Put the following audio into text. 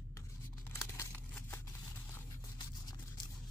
(no speech)